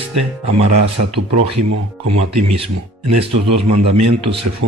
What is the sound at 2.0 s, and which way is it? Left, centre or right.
Speech, right.